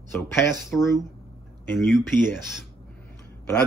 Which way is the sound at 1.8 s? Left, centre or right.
Centre.